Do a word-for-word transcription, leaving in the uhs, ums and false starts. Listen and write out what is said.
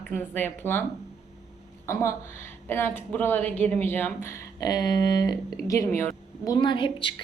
Hakkınızda yapılan. Ama ben artık buralara girmeyeceğim. Ee, girmiyorum. Bunlar hep çıkıyor.